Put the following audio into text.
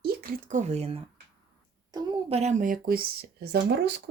І клітковина. Тому беремо якусь заморозку.